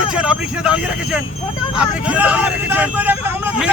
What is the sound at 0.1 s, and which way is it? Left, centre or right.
Speech, centre.